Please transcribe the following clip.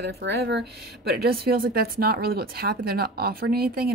Forever, but it just feels like that's not really what's happened. They're not offering anything.